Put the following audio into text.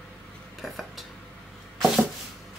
Perfect.